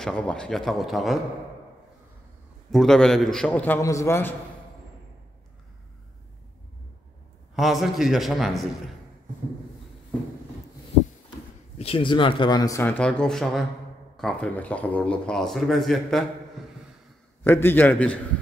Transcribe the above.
Qovşağı var, yataq otağı. Burada belə bir uşaq otağımız var. Hazır gir-yaşa mənzildir. İkinci mərtəbənin sanitar qovşağı, kafel mətbəxi vurulub hazır vəziyyətdə və digər bir